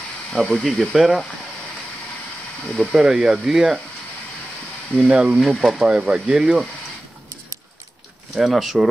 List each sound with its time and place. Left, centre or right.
0.3 s speech: centre
2.9 s speech: centre
5.0 s speech: centre
5.4 s speech: centre
8.4 s speech: centre